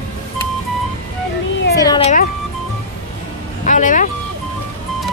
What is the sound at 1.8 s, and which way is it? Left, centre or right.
Speech, centre.